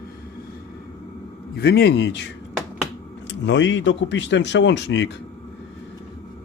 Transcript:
I wymienić. No i dokupić ten przełącznik.